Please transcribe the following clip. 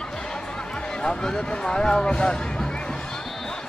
8 बजे तो आया होगा।